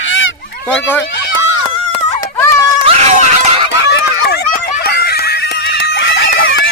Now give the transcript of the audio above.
কর কর।